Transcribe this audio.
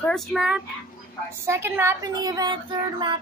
First map, second map in the event, third map.